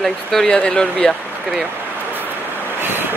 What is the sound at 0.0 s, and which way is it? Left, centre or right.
Speech, centre.